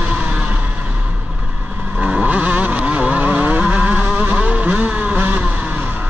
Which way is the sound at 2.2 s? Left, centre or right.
Right.